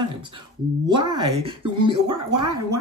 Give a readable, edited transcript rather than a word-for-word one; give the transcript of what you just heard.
Why? Why?